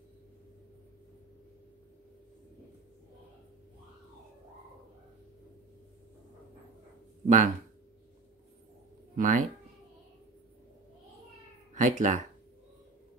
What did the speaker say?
Bằng máy hết là.